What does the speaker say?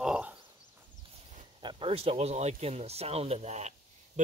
Oh, at first I wasn't liking the sound of that.